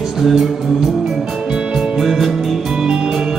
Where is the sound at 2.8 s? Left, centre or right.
Right.